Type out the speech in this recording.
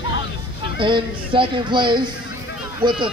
In second place with a